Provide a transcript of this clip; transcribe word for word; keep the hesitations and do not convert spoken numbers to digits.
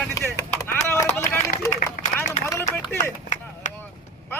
నుంచి నారావారిపల్లి కాడి నుంచి ఆయన మొదలుపెట్టి.